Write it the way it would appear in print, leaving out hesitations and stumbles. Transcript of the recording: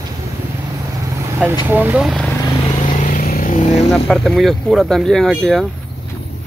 Al fondo, una parte muy oscura también aquí, ¿eh?